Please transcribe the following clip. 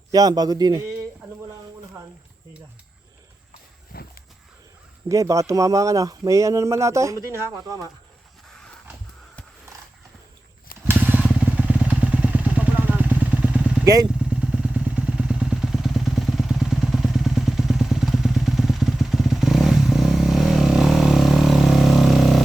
Yan, bago din eh. Eh, ano mo lang ang unahan. Hila. Okay, baka tumama ka na. May ano naman natin. Tingnan mo din ha, kung tumama. Game.